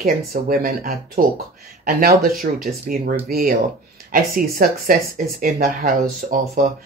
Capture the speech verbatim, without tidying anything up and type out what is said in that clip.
Cancer women had took. And now the truth is being revealed. I see success is in the house of uh,